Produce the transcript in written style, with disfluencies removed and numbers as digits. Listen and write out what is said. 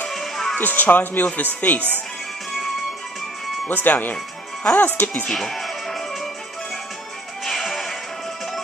Just charged me with his face. What's down here? How did I skip these people?